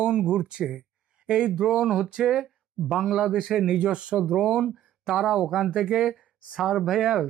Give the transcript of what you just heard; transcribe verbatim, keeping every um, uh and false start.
ঘুরছে। এই ড্রোন হচ্ছে বাংলাদেশের নিজস্ব ড্রোন। তারা ওখান থেকে সার্ভেয়াল।